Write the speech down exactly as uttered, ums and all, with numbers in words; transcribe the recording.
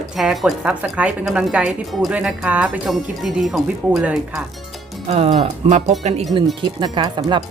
แชร์กด subscribe เป็นกำลังใจให้พี่ปูด้วยนะคะ ไปชมคลิปดีๆของพี่ปูเลยค่ะ เอ่อมาพบกันอีกหนึ่งคลิปนะคะสำหรับ